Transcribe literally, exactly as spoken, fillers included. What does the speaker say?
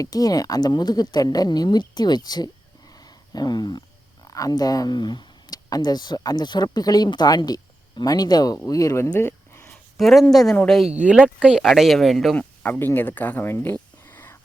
அந்த முதுகுத்தண்டை நிமித்தி வச்சு அந்த அந்த சு அந்த சுரப்பிகளையும் தாண்டி மனித உயிர் வந்து பிறந்ததனுடைய இலக்கை அடைய வேண்டும் அப்படிங்கிறதுக்காக வேண்டி.